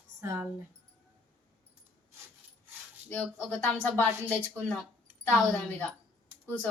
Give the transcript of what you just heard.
చాలులే. ఒక Thums Up bottle తెచ్చుకుందాం, తాగుదాం ఇక కూర్చో.